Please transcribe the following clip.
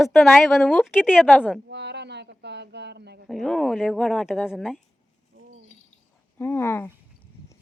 तर नाही, पण ऊब किती येत असन. वारा नाही का, का गार नाही का? अयो, लय गोड वाटत असन नाही? हो. हा.